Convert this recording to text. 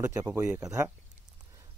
చెప్పబోయే కథ.